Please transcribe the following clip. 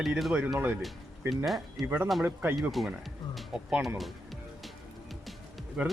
ഇത് വരും എന്നുള്ളതിൽ. പിന്നെ ഇവിടെ നമ്മൾ കൈ വെക്കും ഇങ്ങനെ ഒപ്പാണെന്നുള്ളത്. വെറുതെ.